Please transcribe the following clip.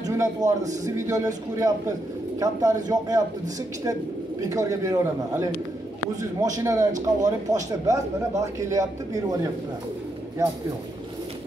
Jo'natib yubordi, sizni videolaringizni ko'ryapmiz, kaptaringiz yoqyapti desa, ikkita bekorga beraveraman. Hali o'zingiz mashinadan chiqarib yuborib, pochta bas, mana baxt kelyapti, berib yuboryapman. Gap yo'q.